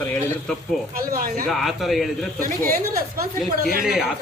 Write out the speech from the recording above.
ಹೇಳಿದ್ರೆ ತಪ್ಪು. ಅಲ್ವಾ ಅಣ್ಣ? ಈಗ ಆ ತರ ಹೇಳಿದ್ರೆ ತಪ್ಪು. ನಮಗೇನು ರೆಸ್ಪಾನ್ಸ್ ಇಲ್ಲಿ ಕೇಳಿ. ಆ.